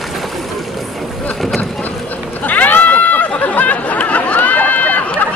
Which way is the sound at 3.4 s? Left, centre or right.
Left.